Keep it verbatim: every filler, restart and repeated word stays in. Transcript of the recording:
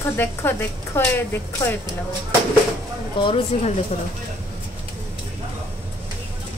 ଦେଖ ଦେଖ ଏ ଦେଖ, ଏ ପିଲା କରୁଛି ଖାଲି ଦେଖ।